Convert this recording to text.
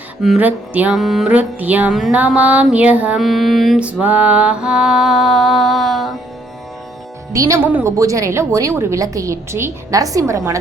மிருத்யம் மிருத்யம் நமாம்யஹம் ஸ்வாஹா. தினமும் உங்கள் பூஜை அறையில் ஒரே ஒரு விளக்கை ஏற்றி நரசிம்மரை.